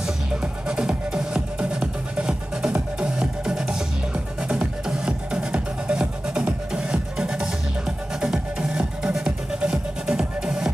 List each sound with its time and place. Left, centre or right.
0.0 s music: centre